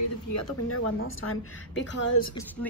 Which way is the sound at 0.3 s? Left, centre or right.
Left.